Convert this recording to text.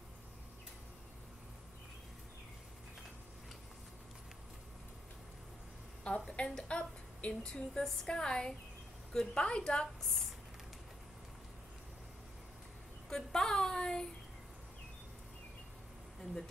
Up and up into the sky. Goodbye, ducks. Goodbye. And the